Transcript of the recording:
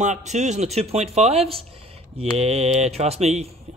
Mark IIs and the 2.5s. Yeah, trust me.